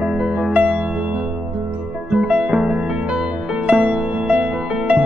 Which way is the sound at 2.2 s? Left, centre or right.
Right.